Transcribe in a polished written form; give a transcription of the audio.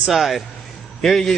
Side. Here you